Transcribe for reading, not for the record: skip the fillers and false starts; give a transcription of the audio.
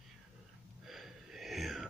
Yeah.